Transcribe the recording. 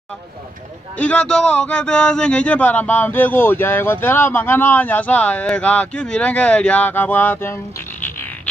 Iga togogete ase engencho embarambamba egocha egotera amang'ana a Nyasae, gaki ebirengererio akabwate.